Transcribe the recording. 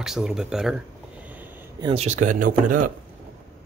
A little bit better. And let's just go ahead and open it up.